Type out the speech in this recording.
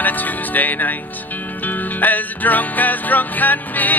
A Tuesday night, as drunk as drunk can be.